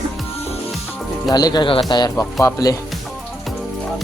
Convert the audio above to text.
झाले काय काका तयार बाप्पा आपले?